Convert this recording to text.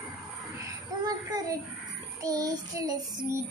നമുക്കൊരു ടേസ്റ്റുള്ള സ്വീറ്റ്.